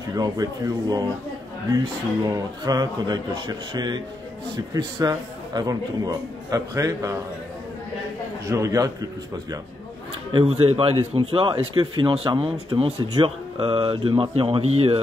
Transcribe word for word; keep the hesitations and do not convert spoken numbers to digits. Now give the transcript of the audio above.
Tu vas en voiture ou en bus ou en train, qu'on aille te chercher. C'est plus ça avant le tournoi. Après, ben, je regarde que tout se passe bien. Et vous avez parlé des sponsors. Est-ce que financièrement, justement, c'est dur euh, de maintenir en vie euh,